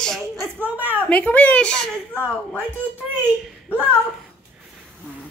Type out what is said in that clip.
Okay, let's blow them out. Make a wish. Come on, let's blow. 1, 2, 3. Blow.